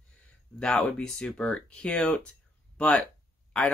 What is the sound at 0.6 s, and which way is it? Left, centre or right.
Speech, centre.